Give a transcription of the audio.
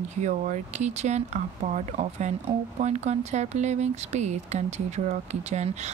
Your kitchen a part of an open concept living space. Consider a kitchen.